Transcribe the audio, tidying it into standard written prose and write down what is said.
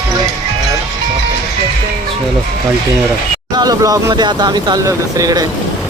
चलो, कंटिन्यू. आलो ब्लॉगमध्ये. आता आम्ही चाललो दुसरीकडे.